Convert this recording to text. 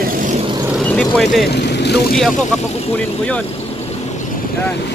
Hindi pwede. Lugi ako kapag kukunin ko yon. Yan.